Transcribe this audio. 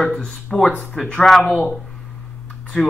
To sports, to travel, to